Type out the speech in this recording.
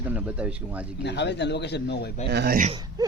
તમને બતાવીશ કે હું આ જગ્યાએ હવે ત્યાં લોકેશન ન હોય ભાઈ.